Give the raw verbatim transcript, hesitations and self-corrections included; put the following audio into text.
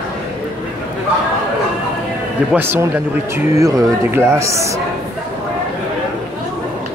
Des boissons, de la nourriture, euh, des glaces.